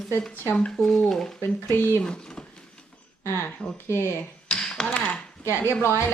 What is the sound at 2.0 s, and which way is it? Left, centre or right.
Speech, left.